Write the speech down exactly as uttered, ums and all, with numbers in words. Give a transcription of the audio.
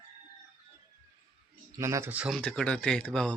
ना तर समतेकडं ते आहेत भावा.